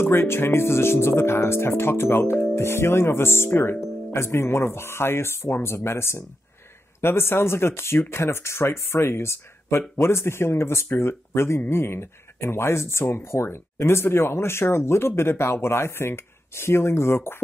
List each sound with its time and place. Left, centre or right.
0.0 s speech: left